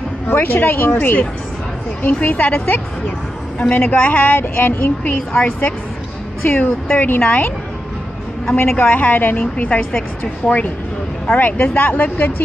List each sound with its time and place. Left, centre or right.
0.3 s speech: left
2.2 s a woman's voice: left
6.4 s a woman's voice: left
8.5 s a woman's voice: left
10.4 s speech: centre
11.3 s a woman's voice: left